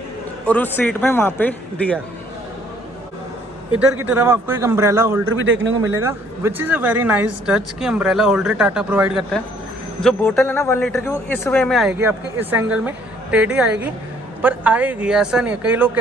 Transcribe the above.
और उस सीट में वहाँ पे दिया। इधर की तरफ आपको एक अम्ब्रेला होल्डर भी देखने को मिलेगा, which is a very nice touch कि umbrella holder Tata provide करता है। जो बोतल है ना 1 लीटर की, वो इस वे में आएगी, आपके इस एंगल में टेढ़ी आएगी, पर आएगी, ऐसा नहीं है। कई लोग।